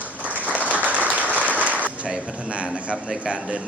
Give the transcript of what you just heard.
ชัยพัฒนานะครับในการเดิน